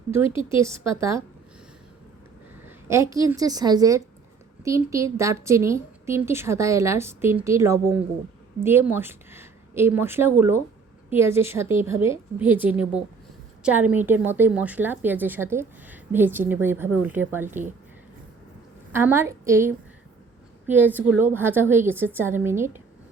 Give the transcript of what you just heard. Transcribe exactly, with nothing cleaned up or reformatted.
দুইটি তেজপাতা, এক ইঞ্চি সাইজের তিনটি দারচিনি, তিনটি সাদা এলাচ, তিনটি লবঙ্গ দিয়ে মশলা এই মশলাগুলো পেঁয়াজের সাথে এভাবে ভেজে নেব। চার মিনিটের মতো এই মশলা পেঁয়াজের সাথে ভেজে নেব এভাবে উল্টে পাল্টিয়ে। আমার এই পেঁয়াজগুলো ভাজা হয়ে গেছে চার মিনিট।